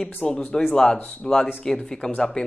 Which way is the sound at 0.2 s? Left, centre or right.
Centre.